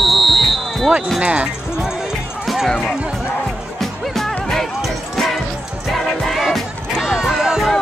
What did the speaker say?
What now? Camera.